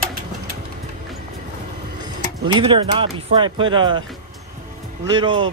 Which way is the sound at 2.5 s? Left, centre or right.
Centre.